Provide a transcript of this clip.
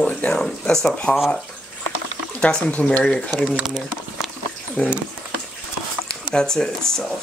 Pull it down. That's the pot. Got some plumeria cuttings in there. And then that's it itself.